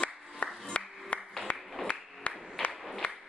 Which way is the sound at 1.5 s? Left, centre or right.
Left.